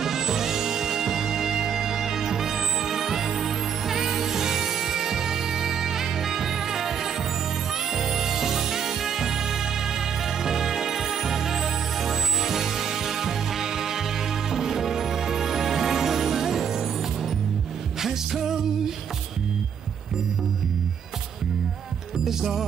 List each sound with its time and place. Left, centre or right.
0.0 s music: centre
7.9 s music: centre
18.0 s music: centre
22.2 s music: centre